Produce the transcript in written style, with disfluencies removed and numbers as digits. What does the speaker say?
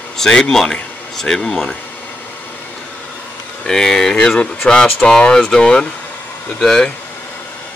Save money. Saving money. And here's what the TriStar is doing today.